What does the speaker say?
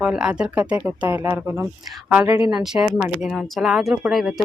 ಅದ್ರ ಕತೆ ಗೊತ್ತಾ ಎಲ್ಲರಿಗೂ? ಆಲ್ರೆಡಿ ನಾನು ಶೇರ್ ಮಾಡಿದ್ದೀನಿ ಒಂದು ಸಲ, ಆದರೂ ಕೂಡ ಇವತ್ತು.